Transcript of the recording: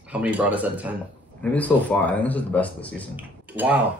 How many burratas out of 10? Maybe it's so far. I think this is the best of the season. Wow.